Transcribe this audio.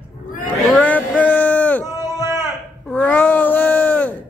Rip it! Roll it! Roll it!